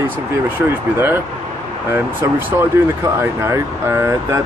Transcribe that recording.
Decent view of Shrewsbury there. So we've started doing the cutout now. They're